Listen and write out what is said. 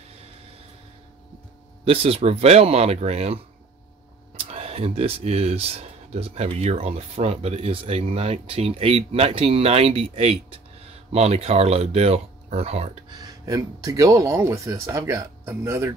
This is Revell monogram, and this is, doesn't have a year on the front, but it is a 1998 Monte Carlo Dale Earnhardt. And to go along with this, I've got another